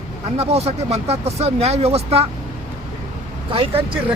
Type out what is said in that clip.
अण्णाभाऊ साठे म्हणतात तसं न्यायव्यवस्था काहीकांची.